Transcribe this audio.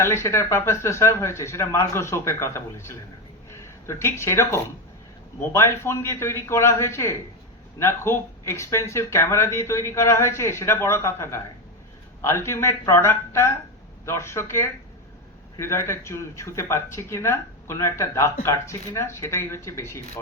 তাহলে সেটার পারপাস তো সার্ভ হয়েছে। সেটা মার্গো সোপের কথা বলেছিলেন উনি। তো ঠিক সেরকম মোবাইল ফোন দিয়ে তৈরি করা হয়েছে না খুব এক্সপেন্সিভ ক্যামেরা দিয়ে তৈরি করা হয়েছে সেটা বড় কথা নয়। আলটিমেট প্রোডাক্টটা দর্শকের হৃদয়টা ছুঁতে পারছে কিনা, কোনো একটা দাগ কাটছে কিনা, সেটাই হচ্ছে বেশি ইম্পর্টেন্ট।